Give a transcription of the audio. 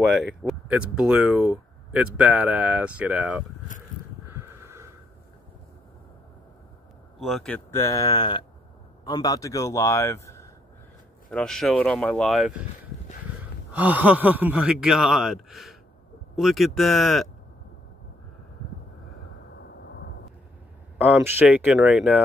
Way. It's blue. It's badass. Get out. Look at that. I'm about to go live and I'll show it on my live. Oh my God. Look at that. I'm shaking right now.